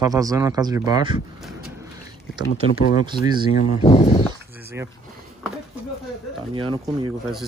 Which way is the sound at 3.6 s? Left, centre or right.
Centre.